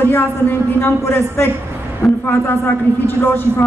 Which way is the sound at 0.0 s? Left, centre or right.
Left.